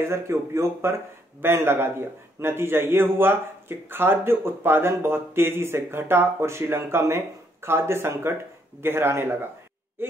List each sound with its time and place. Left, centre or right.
0.1 s a man's voice: right